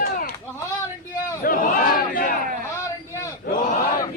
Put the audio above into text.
Johar NTR! Johar NTR!